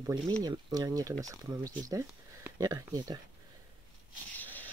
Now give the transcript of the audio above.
Более-менее. Нет у нас их, по-моему, здесь, да? Нет.